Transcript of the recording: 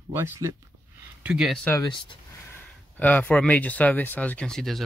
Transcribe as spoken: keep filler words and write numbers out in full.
Ruislip to get it serviced uh, for a major service. As you can see, there's a